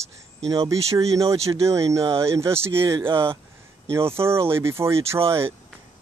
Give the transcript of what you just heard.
You know, be sure you know what you're doing. Investigate it, you know, thoroughly before you try it.